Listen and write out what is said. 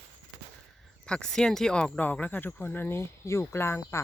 ผักเสี้ยนที่ออกดอกแล้วค่ะทุกคนอันนี้อยู่กลางป่า